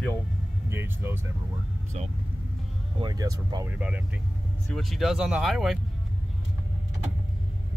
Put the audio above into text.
Fuel gauge, those never work. So I want to guess we're probably about empty. See what she does on the highway.